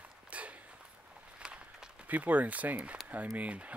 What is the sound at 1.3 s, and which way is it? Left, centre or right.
Run, centre.